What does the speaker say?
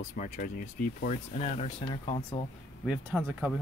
Smart charging USB ports, and at our center console, we have tons of cubby.